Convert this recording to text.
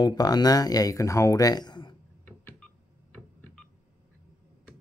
Hold button there. Yeah, you can hold it.